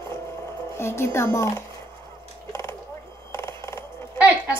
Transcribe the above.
Hey, get that ball. Hey, I